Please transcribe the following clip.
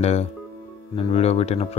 నేను వీడియో పెట్టిన.